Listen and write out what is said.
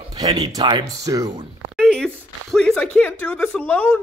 Anytime soon. Please, please, I can't do this alone.